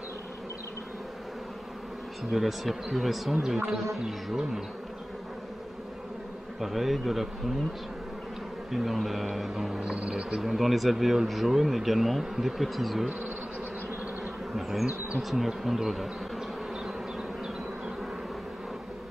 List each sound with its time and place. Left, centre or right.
2.3 s speech: centre
6.6 s speech: centre
8.7 s speech: centre
10.4 s speech: centre
15.1 s speech: centre